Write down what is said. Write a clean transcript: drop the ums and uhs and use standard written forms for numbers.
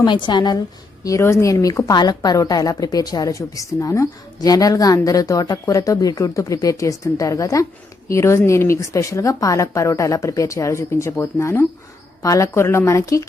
My channel. ఈరోజు నేను మీకు పాలక్ పరోటా ఎలా ప్రిపేర్ చేయాలో చూపిస్తున్నాను. జనరల్గా అందరూ తోటకూరతో బీట్రూట్తో ప్రిపేర్ చేస్తుంటారు కదా. ఈరోజు నేను మీకు స్పెషల్గా పాలక్ పరోటా ఎలా ప్రిపేర్ చేయాలో చూపించబోతున్నాను. పాలకూరలో మనకి